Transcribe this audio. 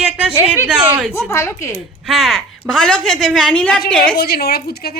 একটা শেড দেওয়া হয়েছে। খুব ভালো কেক। হ্যাঁ, ভালো খেতে, ভ্যানিলা টেস্ট। বোঝেন ওরা ফুচকা।